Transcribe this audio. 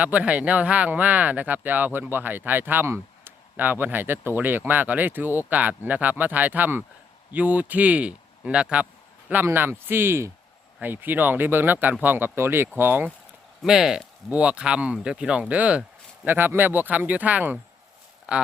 ครับเพิ่นให้แนวทางมานะครับแต่ว่าเพิ่นบ่ให้ทายถ้ำ นะครับเพิ่นให้แต่ตัวเลขมากก็เลยถือโอกาสนะครับ มาถ่ายถ้ำอยู่ที่นะครับลำน้ำซี่ให้พี่น้องได้เบิ่งน้ำกันพร้อมกับตัวเลขของ แม่บัวคำเด้อพี่น้องเด้อนะครับ แม่บัวคำอยู่ทาง